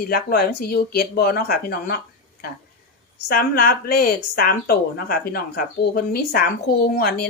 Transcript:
หลักร้อยมันสิอยู่เกตบ่เนาะค่ะพี่น้องเนาะค่ะ สำหรับเลขสามโตเนาะค่ะพี่น้องค่ะ ปูเพิ่นมีสามคู่งวดนี้